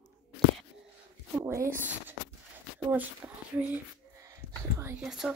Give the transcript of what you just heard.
Waste too much battery, so I guess I'll.